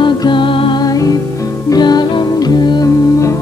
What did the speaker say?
Gaib dalam gema.